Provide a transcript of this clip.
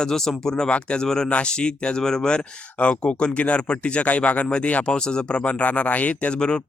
जो संपूर्ण भाग, त्याचबरोबर नाशिक, त्याचबरोबर कोकण किनारपट्टीच्या काही भागांमध्ये ह्या पावसाचं प्रमाण राहणार आहे. त्याचबरोबर.